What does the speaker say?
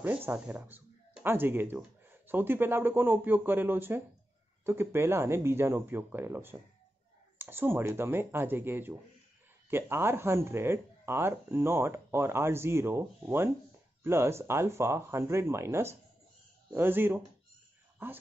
આપણે સાથે રાખશું. આ જગ્યાએ જો સૌથી પહેલાં આપણે કોનો ઉપયોગ કરેલો છે? તો કે પહેલાં અને બીજાનો ઉપયોગ કરેલો છે. શું મળ્યું? તમે આ જગ્યાએ જુઓ કે R 100 R naught or R 0 1 plus alpha 100 minus 0. આ.